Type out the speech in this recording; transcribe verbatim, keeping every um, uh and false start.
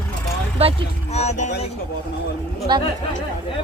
Bucket.